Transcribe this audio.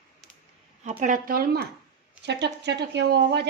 આપણા તલમાં ચટક ચટક એવો અવાજ.